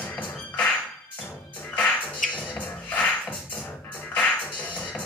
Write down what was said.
(no speech)